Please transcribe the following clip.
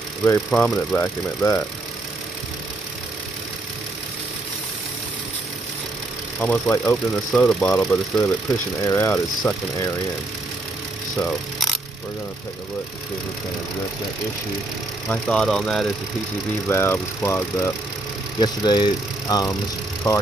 A very prominent vacuum at that. Almost like opening a soda bottle, but instead of it pushing air out, it's sucking air in. So we're going to take a look and see if we can address that issue. My thought on that is the PCV valve is clogged up. Yesterday, this car